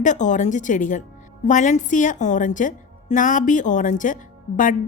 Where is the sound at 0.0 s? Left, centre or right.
Left.